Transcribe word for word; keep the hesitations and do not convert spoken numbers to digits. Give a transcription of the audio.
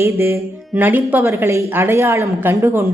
செய்து நடிப்பவர்களை அடையாளம் கண்டுகொண்டு.